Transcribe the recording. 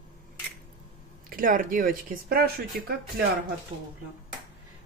Кляр, девочки, спрашивайте, как кляр готовлю.